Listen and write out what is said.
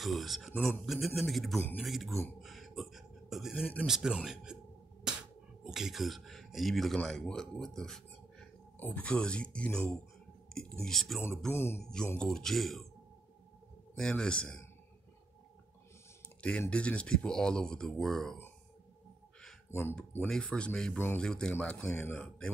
Cause, no, let me get the broom. Let me get the broom. Let me spit on it. Okay, cause, and you be looking like, what the, oh, because, you know, when you spit on the broom, you don't go to jail. Man, listen. The indigenous people all over the world, when they first made brooms, they were thinking about cleaning up. They